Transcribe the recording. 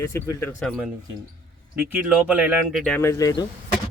AC ఫిల్టర్కి సంబంధించింది. Dicky లోపల ఎలాంటి డ్యామేజ్ లేదు.